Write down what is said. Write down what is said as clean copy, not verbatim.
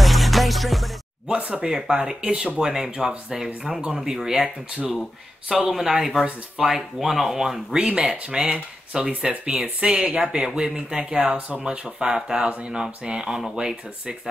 Mainstream, but What's up, everybody? It's your boy named Jarvis Davis, and I'm gonna be reacting to Solluminati versus Flight one-on-one rematch, man. So, at least that's being said, y'all bear with me. Thank y'all so much for 5,000, you know what I'm saying, on the way to 6,000.